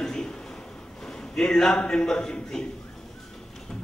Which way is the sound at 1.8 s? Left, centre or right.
Left.